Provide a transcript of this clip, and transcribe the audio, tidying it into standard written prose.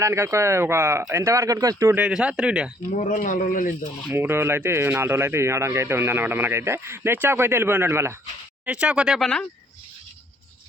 దానికి ఒక ఎంతవరకు 2 days, 3 days? 3 రోజులు, 4 రోజులు ఇంత. 3 రోజులు అయితే, 4 రోజులు అయితే వినడానికి అయితే ఉందన్నమాట మనకైతే. నెక్స్ట్ షాప్ అయితే వెళ్ళిపోయినాడు మళ్ళీ. నెక్స్ట్ షాప్ కొత్త పనా.